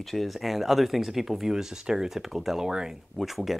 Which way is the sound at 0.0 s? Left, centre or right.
Centre.